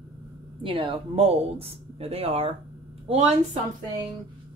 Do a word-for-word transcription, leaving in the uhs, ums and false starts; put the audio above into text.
you know, molds, there they are, on something.